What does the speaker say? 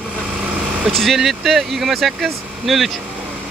357 28 03.